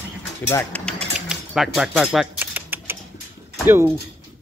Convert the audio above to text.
Get back. Back, back, back, back. Go.